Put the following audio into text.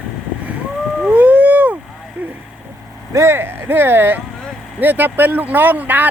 นี่ นี่ นี่ถ้าเป็นลูกน้องด่า